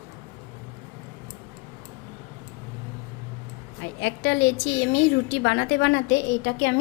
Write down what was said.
আর একটা লেচি আমি রুটি বানাতে বানাতে এটাকে আমি।